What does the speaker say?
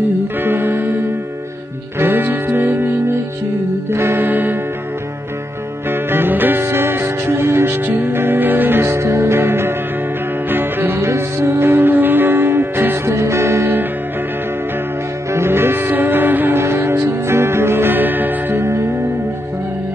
Cry, because it maybe make you die. It is so strange to understand. It is so long to stay. It is so hard to break. It's the new fire.